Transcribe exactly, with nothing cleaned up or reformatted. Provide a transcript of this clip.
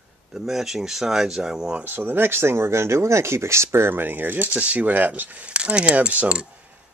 the matching sides I want. So the next thing we're gonna do, we're gonna keep experimenting here just to see what happens. I have some